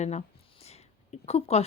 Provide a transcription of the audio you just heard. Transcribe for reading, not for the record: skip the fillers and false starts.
না, খুব কষ্ট।